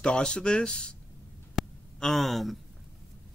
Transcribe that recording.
Thoughts of this.